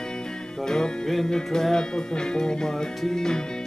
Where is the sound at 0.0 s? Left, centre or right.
Centre.